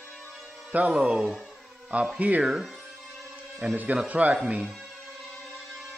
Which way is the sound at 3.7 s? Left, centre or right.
Right.